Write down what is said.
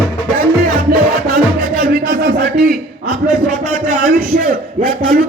ज्यांनी आपल्या या तालुक्याच्या विकासासाठी आपलं स्वतःचे आयुष्य या तालुक्या.